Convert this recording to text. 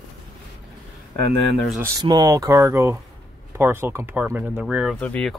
And then there's a small cargo parcel compartment in the rear of the vehicle.